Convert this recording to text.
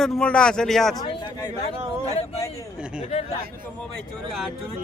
मोरडा असेल ह्याच. मोबाईल चोरी.